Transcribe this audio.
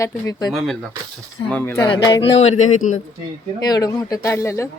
तुम्ही पण. मम्मीला दाखव, मम्मीला. चला, डायरेक्ट नवरदेव इथनंच एवढं मोठं काढलेलं.